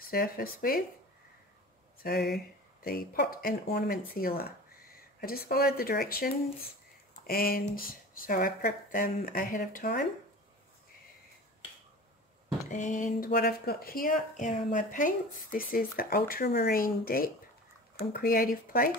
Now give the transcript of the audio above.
surface with. So the pot and ornament sealer. I just followed the directions and so I prepped them ahead of time. And what I've got here are my paints. This is the Ultramarine Deep from Creative Place.